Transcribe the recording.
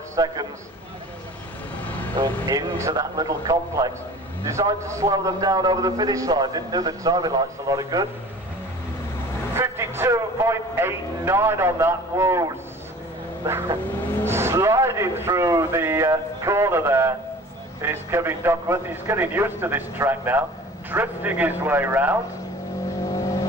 Seconds into that little complex, designed to slow them down over the finish line. Didn't do the timing lights a lot of good. 52.89 on that. Whoa. Sliding through the corner there is Kevin Duckworth. He's getting used to this track now, drifting his way round.